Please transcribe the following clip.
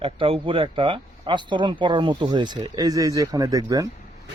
একটা উপরে একটা আস্তরণ পড়ার মতো হয়েছে। এই যে এখানে দেখবেন।